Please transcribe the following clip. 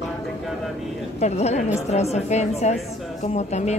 Perdona nuestras ofensas, como también